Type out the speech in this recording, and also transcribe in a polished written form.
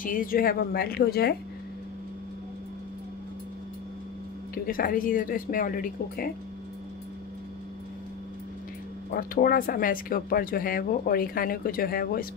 चीज़ जो है वो मेल्ट हो जाए, क्योंकि सारी चीज़ें तो इसमें ऑलरेडी कुक है। और थोड़ा सा मैं इसके ऊपर जो है वो ओरिगानो को जो है वो।